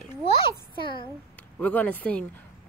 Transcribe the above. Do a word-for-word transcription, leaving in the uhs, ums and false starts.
What song? We're gonna sing.